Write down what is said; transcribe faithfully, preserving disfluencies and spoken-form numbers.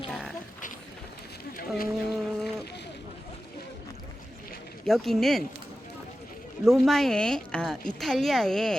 어, 여기는 로마의 아, 이탈리아의.